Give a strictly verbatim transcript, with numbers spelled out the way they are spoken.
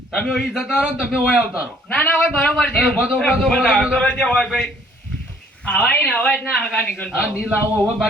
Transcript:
તમે અહીં જતા રહો ને તમે ઓય આવતા રહો. ના ના હોય બરોબર છે. તમે ઉભા તો, ઉભા તો, ઉભા તો, ઉભા તો. હોય ભાઈ. આવાય ને અવાજ ના હગા નીકળતો. આ નીલ આવો હવે.